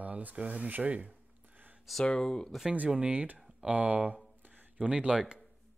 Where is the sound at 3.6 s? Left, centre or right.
Right.